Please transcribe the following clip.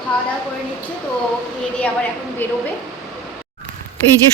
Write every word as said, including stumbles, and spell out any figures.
খাওয়া দাওয়া করে নিচ্ছে, তো খেয়ে দিয়ে আবার এখন বেরোবে। তো এই যে।